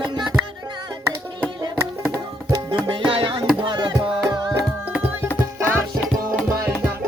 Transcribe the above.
নজর না দেখিলে বন্ধু দুনিয়ায় আন্ধার হয়। পাশে তোমায় না।